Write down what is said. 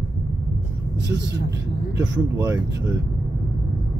This is a different way to.